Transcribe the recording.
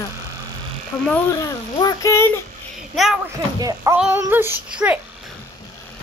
Promoter is working. Now we can get on the strip.